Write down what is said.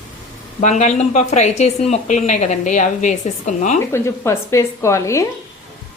బంగాళదుంప ఫ్రై చేసిన ముక్కలు ఉన్నాయి కదండి, అవి వేసేసుకుందాం. కొంచెం పసుపు వేసుకోవాలి.